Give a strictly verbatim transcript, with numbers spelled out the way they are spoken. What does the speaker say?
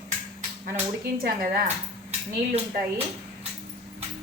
మనం ఉడికించాం కదా, నీళ్ళు ఉంటాయి.